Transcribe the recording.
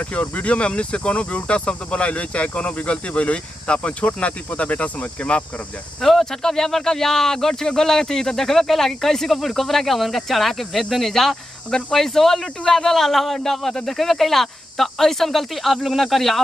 रखी। और वीडियो में हमनी से कोनो भी उल्टा शब्द बोलाइल होई चाहे कोनो भी गलती भइल होई तो अपन छोट नाती पोता बेटा समझ के माफ करब जाए। ओ छोटका भैया बड़का भैया गोड़ छुके गोड़ लगती तो देखबे कैला कि कैसे को बुढ़ कपड़ा के हमन का चढ़ा के भेज देने जा, अगर पैसो लुटुआ देला लवंडा पर तो देखबे कैला। तो ऐसन गलती आप लोग ना करिए।